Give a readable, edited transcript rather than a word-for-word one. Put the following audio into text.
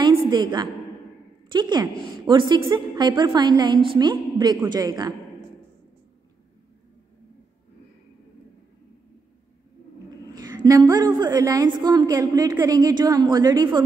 Lines देगा, ठीक है, और 6 हाइपरफाइन लाइंस में ब्रेक हो जाएगा। Number of lines को हम कैलकुलेट करेंगे जो हम ऑलरेडी।